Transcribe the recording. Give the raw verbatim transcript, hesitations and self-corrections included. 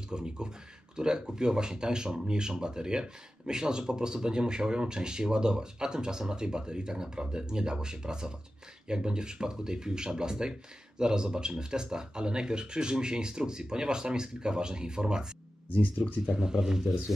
Użytkowników, które kupiło właśnie tańszą, mniejszą baterię, myśląc, że po prostu będzie musiało ją częściej ładować, a tymczasem na tej baterii tak naprawdę nie dało się pracować. Jak będzie w przypadku tej piły szablastej? Zaraz zobaczymy w testach, ale najpierw przyjrzyjmy się instrukcji, ponieważ tam jest kilka ważnych informacji. Z instrukcji tak naprawdę interesuje